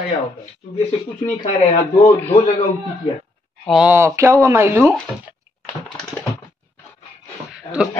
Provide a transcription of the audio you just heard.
सुबह से कुछ नहीं खा रहे हैं, दो दो जगह उल्टी किया। हाँ, क्या हुआ माइलू? तो।